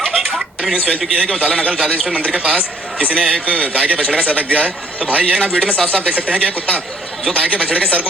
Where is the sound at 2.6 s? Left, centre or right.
Right.